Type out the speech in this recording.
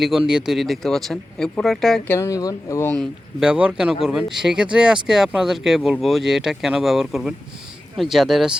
Silicon দিয়ে তৈরি দেখতে পাচ্ছেন। এই প্রোডাক্টটা কেন নেবেন এবং ব্যবহার কেন করবেন, সেক্ষেত্রে আজকে আপনাদেরকে বলবো যে এটা কেন ব্যবহার করবেন। যাদের